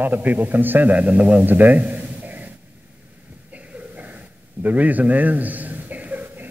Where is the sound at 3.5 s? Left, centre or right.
Right.